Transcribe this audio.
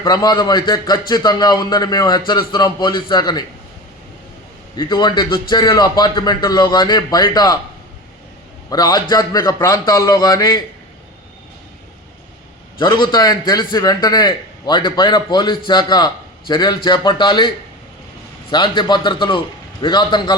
ప్రమాదం అయితే ఖచ్చితంగా ఉందని మేము హెచ్చరిస్తున్నాం పోలీస్ శాఖని. ఇటువంటి దుశ్చర్యలు అపార్ట్మెంటుల్లో కానీ, బయట మరి ఆధ్యాత్మిక ప్రాంతాల్లో కానీ జరుగుతాయని తెలిసి వెంటనే వాటిపైన పోలీస్ శాఖ చర్యలు చేపట్టాలి. శాంతి భద్రతలు విఘాతం.